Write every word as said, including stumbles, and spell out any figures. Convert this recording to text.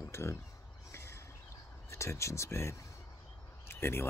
Term attention span. Anyway.